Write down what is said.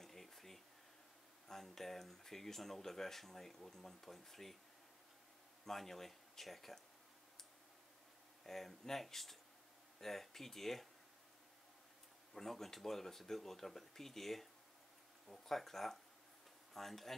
1.83, and if you're using an older version like Odin 1.3, manually check it. Next, the PDA. We're not going to bother with the bootloader, but the PDA, we'll click that, and in